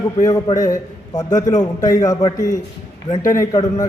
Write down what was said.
ఉపయోగపడే పద్ధతిలో ఉంటాయి కాబట్టి వెంటనే ఇక్కడున్న.